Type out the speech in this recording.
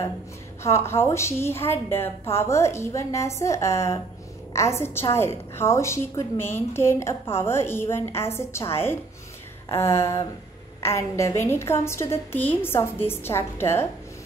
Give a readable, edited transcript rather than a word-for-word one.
How she had power even as a child, how she could maintain a power even as a child. And when it comes to the themes of this chapter,